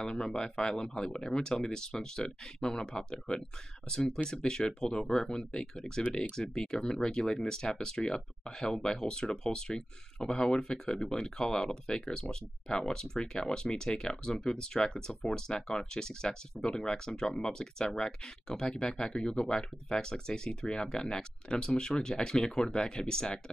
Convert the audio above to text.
Run by phylum, Hollywood. Everyone tell me this is understood. You might want to pop their hood. Assuming the police if they should, pulled over everyone that they could. Exhibit A, Exhibit B, government regulating this tapestry upheld by holstered upholstery. Oh, but how would if I could be willing to call out all the fakers, watch them pout, watch them freak out, watch me take out, because I'm through this track that's so forward to snack on. If chasing stacks for building racks, I'm dropping bombs like it's Iraq. Go pack your backpack or you'll get whacked with the facts like it's AC3 and I've got next. And I'm so much shorter jacked, me a quarterback, I'd be sacked.